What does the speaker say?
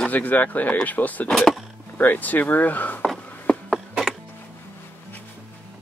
This is exactly how you're supposed to do it. Right, Subaru?